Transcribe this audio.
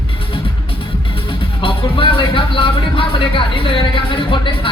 ขอบคุณมากเลยครับ ลาไปด้วยภาพบรรยากาศนี้เลยนะครับ ให้ทุกคนได้ถ่าย